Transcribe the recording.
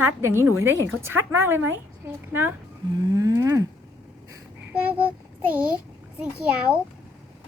ดอย่างนี้หนูได้เห็นเขาชัดมากเลยไหม ใช่ค่ะ เนาะ มันคือสีเขียว